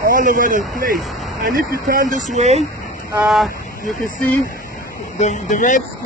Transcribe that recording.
All over the place. And if you turn this way, you can see the red.